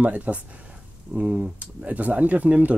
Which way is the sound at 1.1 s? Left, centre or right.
Centre.